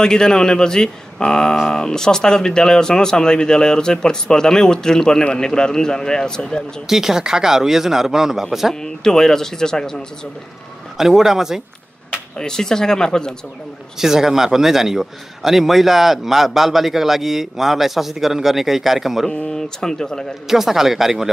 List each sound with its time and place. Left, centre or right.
0.0 s a man's voice: centre
6.9 s a man's voice: centre
8.7 s speech: centre
11.0 s a man's voice: centre
12.4 s speech: centre
13.9 s a man's voice: centre
19.4 s speech: centre
20.4 s a man's voice: centre